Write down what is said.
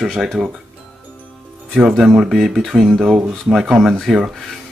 I took. A few of them will be between those my comments here.